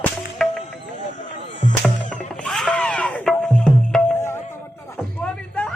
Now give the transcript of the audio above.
Govinda.